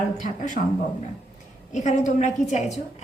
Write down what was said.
থাকা সম্ভব না। এখানে তোমরা কি চাইছো?